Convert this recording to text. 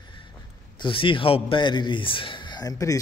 To see how bad it is. I'm pretty